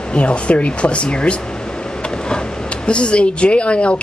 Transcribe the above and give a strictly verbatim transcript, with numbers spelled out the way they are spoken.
You know, thirty plus years. This is a J I L.